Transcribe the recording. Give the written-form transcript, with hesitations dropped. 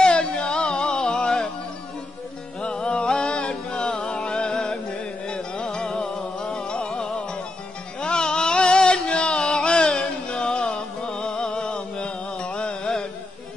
عين يا عين يا عين يا عين.